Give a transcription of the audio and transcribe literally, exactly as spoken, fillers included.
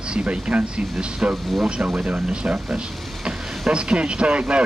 See, but you can see the disturbed water where they're on the surface. This cage directly out.